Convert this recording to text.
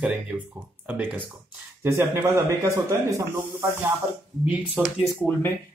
करेंगे उसको, अबेकस को। जैसे अपने पास अबेकस होता है, जैसे हम लोगों के पास यहाँ पर बीट्स होती है स्कूल में।